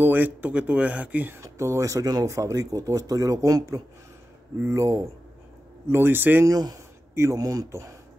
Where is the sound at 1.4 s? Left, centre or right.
Right.